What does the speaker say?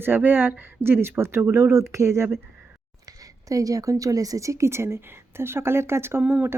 যাবে আর জিনিসপত্রগুলোও রোদ খেয়ে যাবে। তো এই যে এখন চলে এসেছি কিচেনে। তো সকালের কাজকর্ম।